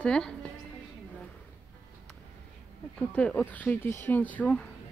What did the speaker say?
Tutaj od 60.